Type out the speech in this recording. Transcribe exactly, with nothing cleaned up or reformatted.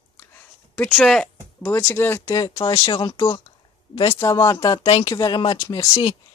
Пичове, благодаря, че гледахте. Това беше Room Tour. двеста абоната. Thank you very much. Merci.